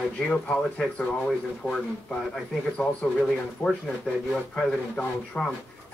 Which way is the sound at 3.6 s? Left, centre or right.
Centre.